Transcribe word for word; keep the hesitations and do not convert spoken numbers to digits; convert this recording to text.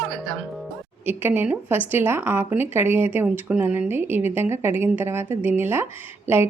స్వాగతం. ఇక్కడ నేను ఫస్ట్ ఇలా ఆకుని కడిగి అయితే ఉంచుకున్నానండి. ఈ విధంగా కడిగిన తర్వాత దీన్ని ఇలా లైట్.